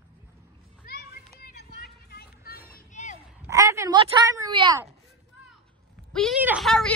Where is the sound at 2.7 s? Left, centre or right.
Left.